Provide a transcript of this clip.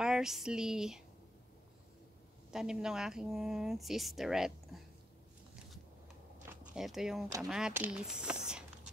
Parsley. Tanim ng aking sisterette. Ito yung kamatis.